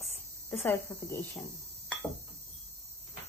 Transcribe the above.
The soil propagation.